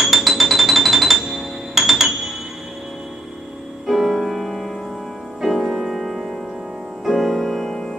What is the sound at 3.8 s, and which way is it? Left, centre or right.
Music, centre.